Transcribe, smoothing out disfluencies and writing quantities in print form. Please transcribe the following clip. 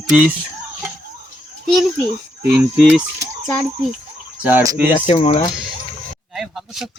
Piece. 3 piece. 3 piece. 4 piece. 4 piece. আছে মোরা।